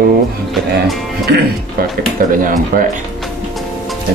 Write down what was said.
Akhirnya paket kita udah nyampe.